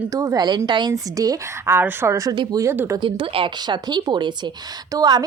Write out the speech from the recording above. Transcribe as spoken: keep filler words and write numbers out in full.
কিন্তু Valentine's day আর সরস্বতী পুজো দুটো কিন্তু একসাথেই পড়েছে। তো আমি।